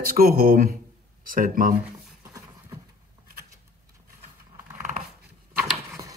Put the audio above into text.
Let's go home, said Mum.